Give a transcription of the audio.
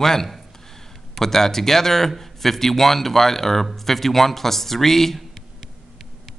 Put that together, 51 divided, or 51 plus 3.